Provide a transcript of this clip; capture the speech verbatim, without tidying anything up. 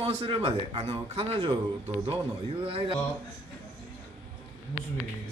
婚するまであの彼女とどうのいう間。娘。